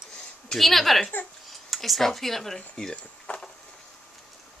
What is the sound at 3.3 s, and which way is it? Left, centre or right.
Vehicle, left.